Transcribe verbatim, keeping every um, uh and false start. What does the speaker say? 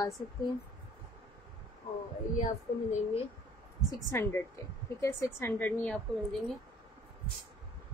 आ सकती हैं। और ये आपको मिलेंगे सिक्स हंड्रेड के, ठीक है, सिक्स हंड्रेड में ये आपको मिल जाएंगे।